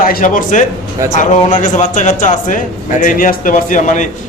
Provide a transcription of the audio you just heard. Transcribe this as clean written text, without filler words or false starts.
আইসা পড়ছে। আরো ওনার কাছে বাচ্চা কাচ্চা আছে, নিয়ে আসতে পারছি মানে।